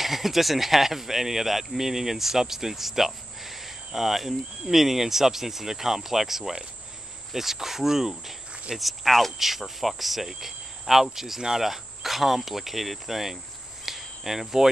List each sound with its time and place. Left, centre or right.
0.0 s speech: centre
13.8 s cricket: centre